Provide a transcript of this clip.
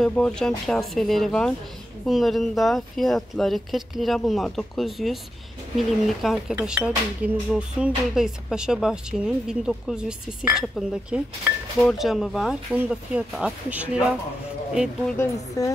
Borcam kaseleri var. Bunların da fiyatları 40 lira. Bunlar 900 milimlik arkadaşlar, bilginiz olsun. Burada ise Paşabahçe'nin 1900 cc çapındaki borcamı var. Bunun da fiyatı 60 lira. Evet, burada ise